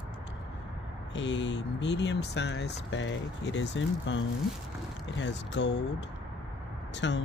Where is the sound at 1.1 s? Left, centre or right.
Left.